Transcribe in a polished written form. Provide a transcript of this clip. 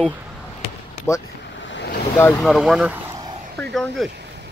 But the guy who's not a runner, pretty darn good.